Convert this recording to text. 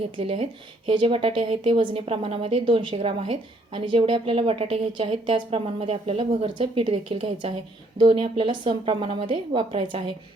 घेतलेले आहेत. हे जे बटाटे आहेत ते वजनी प्रमाणामध्ये 200 ग्राम आहेत आणि जेवढे आपल्याला बटाटे घ्यायचे आहेत त्याच प्रमाणामध्ये आपल्याला भगरचं पीठ देखील घ्यायचं आहे. दोन्ही आपल्याला सम प्रमाणामध्ये वापरायचं आहे.